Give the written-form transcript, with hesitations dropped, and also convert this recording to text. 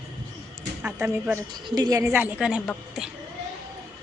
आता मी परत बिर्याणी झाली का नाही बघते.